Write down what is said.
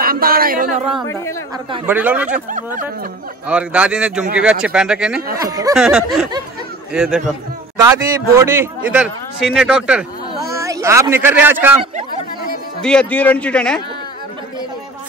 बड़ी लगनु। और दादी ने झुमके भी अच्छे पहन रखे ने। ये देखो दादी बॉडी इधर सीनियर डॉक्टर आप नहीं कर रहे आज काम। दिया दी रणजीत है।